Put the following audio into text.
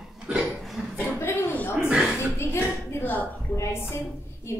V tu první noc, kdy tygr bydlel u Raisy, jim.